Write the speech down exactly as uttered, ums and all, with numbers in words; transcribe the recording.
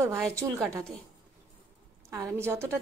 ওর ভাইয়ের চুল কাটাতে। আর আমি যতটা